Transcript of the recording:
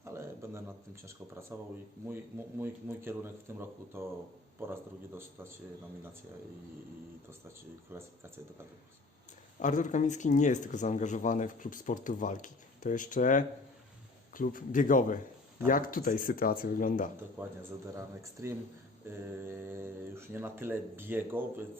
Ale będę nad tym ciężko pracował i mój kierunek w tym roku to po raz drugi dostać nominację i dostać klasyfikację do kadry Polski. Artur Kamiński nie jest tylko zaangażowany w klub sportu walki, to jeszcze klub biegowy. Tak. Jak tutaj sytuacja wygląda? Dokładnie, ZRN Extreme. Już nie na tyle biegowy,